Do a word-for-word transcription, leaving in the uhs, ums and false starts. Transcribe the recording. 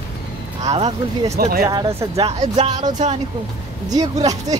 हावा कुल्फी यस्तो जाडो छ, जा जाडो छ अनि जे कुरा चाहिँ।